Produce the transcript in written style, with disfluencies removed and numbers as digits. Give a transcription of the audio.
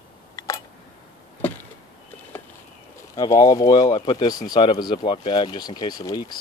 I have olive oil. I put this inside of a Ziploc bag just in case it leaks.